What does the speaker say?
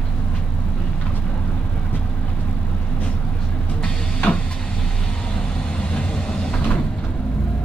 (no speech)